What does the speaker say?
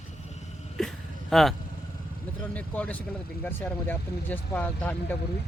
हां. मित्रांनो, एक क्वालिटी शिकलं भिंगार शहरामध्ये आता मी जस्ट 5-10 मिनिटापूर्वी.